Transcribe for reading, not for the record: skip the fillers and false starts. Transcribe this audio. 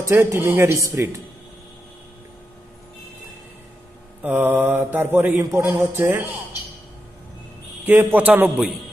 হচ্ছে ট্রিমিং এর স্পিড। তারপরে ইম্পর্টেন্ট হচ্ছে K95।